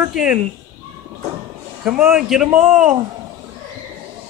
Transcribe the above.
Working. Come on, get them all.